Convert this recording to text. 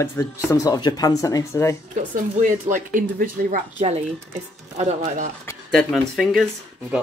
Went to some sort of Japan centre yesterday. Got some weird, like, individually wrapped jelly. I don't like that. Dead Man's Fingers. We've got